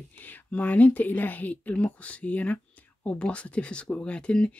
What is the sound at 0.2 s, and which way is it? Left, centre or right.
Speech, left.